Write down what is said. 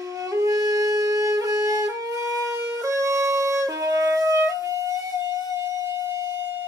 (no speech)